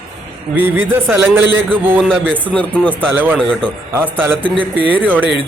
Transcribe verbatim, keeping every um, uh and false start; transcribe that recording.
വിവിധ സ്ഥലങ്ങളിലേക്ക് പോകുന്ന ബസ് നിർത്തുന്ന സ്ഥലമാണ് കേട്ടോ. ആ സ്ഥലത്തിന്റെ പേരും അവിടെ എഴുതി.